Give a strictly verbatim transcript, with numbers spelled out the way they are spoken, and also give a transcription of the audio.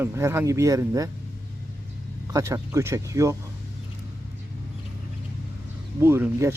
Herhangi bir yerinde kaçak göçek yok. Bu ürün gerçekten.